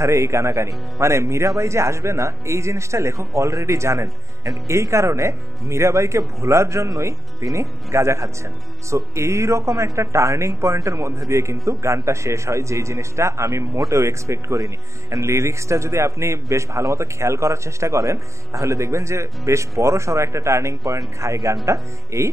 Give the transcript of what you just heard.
এই কানাকানি। মানে মীরাবাই যে আসবে না এই জিনিসটা লেখক অলরেডি জানেন, অ্যান্ড এই কারণে মীরাবাইকে ভোলার জন্যই তিনি গাঁজা খাচ্ছেন। সো এইরকম একটা টার্নিং পয়েন্টের মধ্যে দিয়ে কিন্তু গানটা শেষ হয়, যেই জিনিসটা আমি মোটেও এক্সপেক্ট করিনি। অ্যান্ড লিরিক্সটা যদি আপনি বেশ ভালো মতো খেয়াল করার চেষ্টা করেন তাহলে দেখবেন যে বেশ বড় সড়ো একটা টার্নিং পয়েন্ট খায় গানটা এই।